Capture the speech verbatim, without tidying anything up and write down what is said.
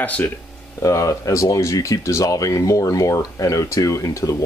Acid, uh, as long as you keep dissolving more and more N O two into the water.